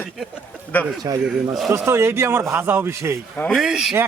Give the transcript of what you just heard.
দোস্ত, এইটি আমার ভাজা হবে সেই।